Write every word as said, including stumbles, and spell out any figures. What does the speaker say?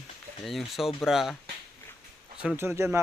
Yan yung sobra. Sunod-sunod yan mga.